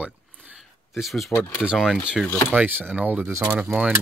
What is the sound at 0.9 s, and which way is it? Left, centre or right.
Speech, centre.